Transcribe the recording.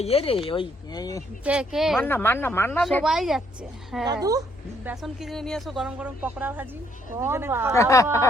ইয়ে রে ওই কে কে? মান্না মান্না মান্না রে। সবাই যাচ্ছে। হ্যাঁ। দাদু, বেসন কিনে নিয়ে এসো, গরম গরম পকোড়া ভাজি। ও বাবা।